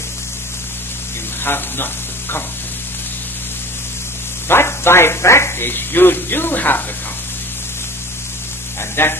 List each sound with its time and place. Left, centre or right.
1.4 s speech: left
4.5 s speech: left
5.7 s speech: left
9.0 s speech: left